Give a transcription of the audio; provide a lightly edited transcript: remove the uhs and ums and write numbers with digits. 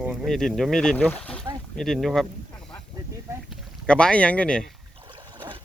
มีดินอยู่มีดินอยู่ มีดินอยู่ครับ กระบะอีหยังอยู่นี่